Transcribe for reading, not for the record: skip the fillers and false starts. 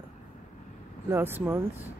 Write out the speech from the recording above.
Last month.